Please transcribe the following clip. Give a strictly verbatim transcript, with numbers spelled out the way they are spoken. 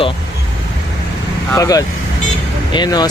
ભગત એનો.